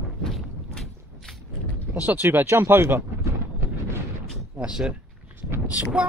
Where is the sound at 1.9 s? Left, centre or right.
Right.